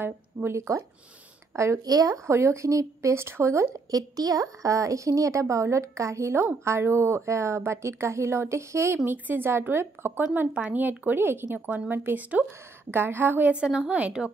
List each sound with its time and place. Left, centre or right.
0.0 s speech: right
0.6 s a woman's voice: right
3.9 s a woman's voice: right
13.5 s a woman's voice: centre